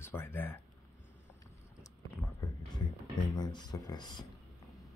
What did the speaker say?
By there. My mainline service.